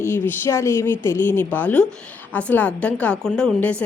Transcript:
ఈ విషయాలు ఏమీ తెలియని బాలు అసలు అర్థం కాకుండా ఉండేసరికి.